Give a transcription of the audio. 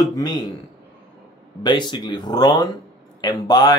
Would mean basically run and buy.